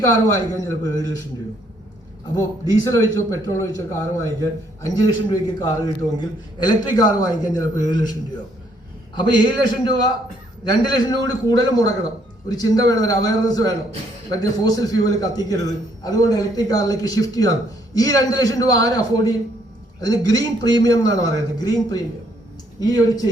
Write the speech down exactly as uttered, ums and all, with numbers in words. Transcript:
Car വാങ്ങിക്കാൻ ചിലപ്പോൾ ഏഴ് ലക്ഷം രൂപ. അപ്പോൾ ഡീസൽ ഒഴിച്ചോ പെട്രോൾ ഒഴിച്ചോ കാർ വാങ്ങിക്കാൻ അഞ്ച് ലക്ഷം രൂപയ്ക്ക് കാർ കിട്ടുമെങ്കിൽ ഇലക്ട്രിക് കാർ വാങ്ങിക്കാൻ ചിലപ്പോൾ ഏഴ് ലക്ഷം രൂപ. അപ്പോൾ ഏഴ് ലക്ഷം രൂപ, രണ്ട് ലക്ഷം രൂപ കൂടി കൂടുതൽ മുടക്കണം. ഒരു ചിന്ത വേണം, ഒരു അവയർനെസ് വേണം. മറ്റേ ഫോസിൽ ഫ്യൂവൽ കത്തിക്കരുത്, അതുകൊണ്ട് ഇലക്ട്രിക് കാറിലേക്ക് ഷിഫ്റ്റ് ചെയ്യണം. ഈ രണ്ട് ലക്ഷം രൂപ ആര് അഫോർഡ് ചെയ്യും? അതിന് ഗ്രീൻ പ്രീമിയം എന്നാണ് പറയുന്നത്. ഗ്രീൻ പ്രീമിയം ഈ ഒരു.